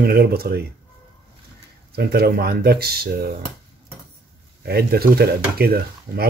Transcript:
من غير بطارية. فانت لو ما عندكش عدة توتال قبل كده ومعاك.